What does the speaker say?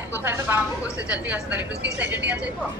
কোথায় তো বাবু কইছে যে ঠিক আছে তাহলে একটু সি সাইডে নিয়ে যাইবো।